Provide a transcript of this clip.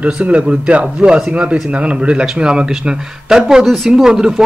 ட்ரெஸ்ஸுங்களை குறித்து அவ்வளோ அசிங்கமாக பேசியிருந்தாங்க நம்மளுடைய லட்சுமி ராமகிருஷ்ணன். தற்போது சிம்பு வந்துட்டு ஃபோன்